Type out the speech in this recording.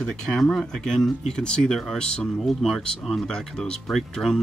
To the camera, again, you can see there are some mold marks on the back of those brake drums.